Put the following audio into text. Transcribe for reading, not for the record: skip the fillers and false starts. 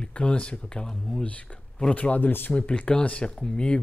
Implicância com aquela música. Por outro lado, eles tinham uma implicância comigo.